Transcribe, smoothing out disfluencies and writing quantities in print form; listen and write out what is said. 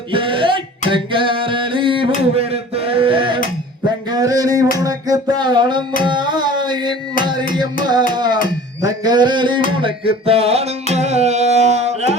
தங்கரளி பூவெடுத்து தங்கரளி உனக்கு தானம்மா என் மாரியம்மா, தங்கரளி உனக்கு தானம்மா.